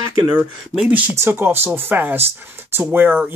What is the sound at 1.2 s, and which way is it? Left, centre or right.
Speech, right.